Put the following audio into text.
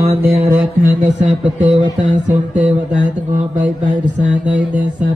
អ្នករក្ខន្តសព្វទេវតា សូមទេវតាទាំងអស់បីបាច់រក្សានៅអ្នកស